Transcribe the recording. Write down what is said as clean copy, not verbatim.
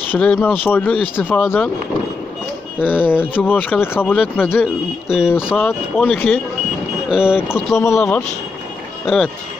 Süleyman Soylu istifadan Cumhurbaşkanı kabul etmedi. Saat 12 kutlamalar var. Evet.